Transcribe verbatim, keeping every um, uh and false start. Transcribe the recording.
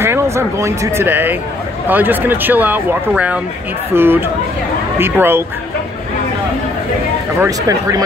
Panels I'm going to today, probably just gonna chill out, walk around, eat food, be broke. I've already spent pretty much